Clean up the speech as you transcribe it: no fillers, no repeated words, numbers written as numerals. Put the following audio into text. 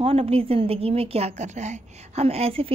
कौन अपनी ज़िंदगी में क्या कर रहा है। हम ऐसे।